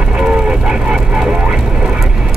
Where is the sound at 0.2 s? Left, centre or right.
Right.